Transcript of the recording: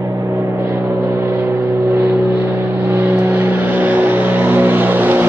(no speech)